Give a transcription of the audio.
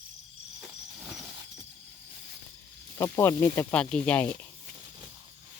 ข้าวโพดมีแต่ฝักใหญ่ๆ